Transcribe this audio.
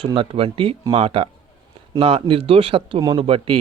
ఉన్నటువంటి మాట. నా నిర్దోషత్వమును బట్టి.